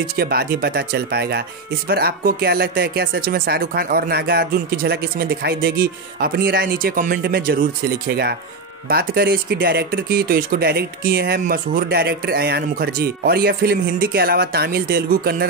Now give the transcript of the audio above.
के बाद ही पता चल पाएगा। इस पर आपको क्या लगता है, क्या सच में शाहरुख खान और नागार्जुन की झलक इसमें दिखाई देगी? अपनी राय नीचे कमेंट में जरूर से लिखिएगा। बात करें इसकी डायरेक्टर की तो इसको डायरेक्ट किए हैं मशहूर डायरेक्टर अयान मुखर्जी और यह फिल्म हिंदी के अलावा तमिल, तेलुगु, कन्नड़,